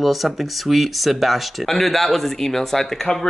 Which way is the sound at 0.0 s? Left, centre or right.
Centre.